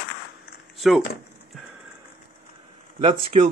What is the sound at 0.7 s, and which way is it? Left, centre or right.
Speech, centre.